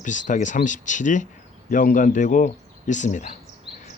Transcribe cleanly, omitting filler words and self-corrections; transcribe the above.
비슷하게 37이 연관되고 있습니다.